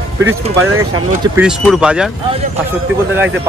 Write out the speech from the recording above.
পিরিজপুর বাজারের সামনে হচ্ছে পিরিজপুর বাজার। আর সত্যি বলতে গাইছে।